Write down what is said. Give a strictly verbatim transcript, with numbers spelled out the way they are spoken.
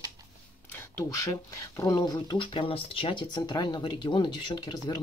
Туши. Про новую тушь прямо у нас в чате центрального региона девчонки развернули.